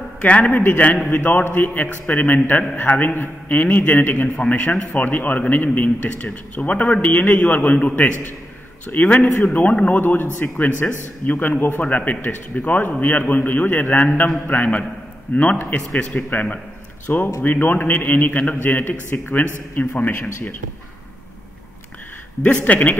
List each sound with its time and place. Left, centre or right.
0.2 s speech: left
4.4 s speech: centre
16.0 s a man's voice: centre
22.4 s speech: left